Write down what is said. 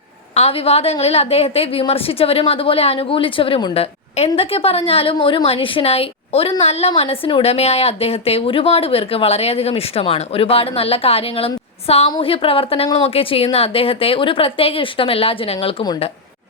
ആ വിവാദങ്ങളിൽ അദ്ദേഹത്തെ വിമർശിച്ചവരും അതുപോലെ അനുകൂലിച്ചവരുമുണ്ട്. എന്തൊക്കെ പറഞ്ഞാലും ഒരു മനുഷ്യനായി, ഒരു നല്ല മനസ്സിനുടമയായ അദ്ദേഹത്തെ ഒരുപാട് പേർക്ക് വളരെയധികം ഇഷ്ടമാണ്. ഒരുപാട് നല്ല കാര്യങ്ങളും സാമൂഹ്യ പ്രവർത്തനങ്ങളുമൊക്കെ ചെയ്യുന്ന അദ്ദേഹത്തെ ഒരു പ്രത്യേക ഇഷ്ടം എല്ലാ ജനങ്ങൾക്കുമുണ്ട്.